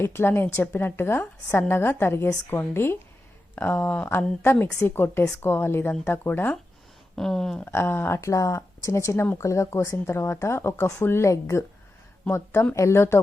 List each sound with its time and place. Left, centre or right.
0.0 s a woman's voice: left
7.2 s speech: centre
7.6 s speech: left
12.7 s speech: left